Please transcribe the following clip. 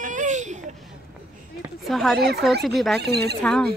So how do you feel to be back in your town?